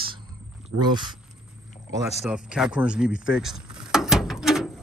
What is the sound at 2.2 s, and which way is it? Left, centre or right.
Speech, centre.